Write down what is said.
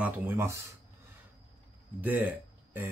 なと思います。で、